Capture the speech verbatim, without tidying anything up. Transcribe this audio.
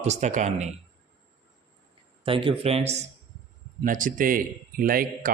పుస్తకాన్ని. Thank you friends. నచ్చితే like.